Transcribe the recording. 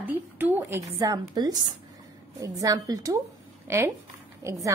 The two examples, example 2 and example.